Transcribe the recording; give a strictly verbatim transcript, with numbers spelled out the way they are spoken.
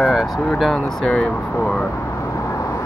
Alright, so we were down in this area before.